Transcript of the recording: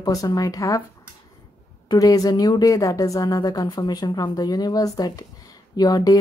Person might have. Today is a new day. That is another confirmation from the universe that your day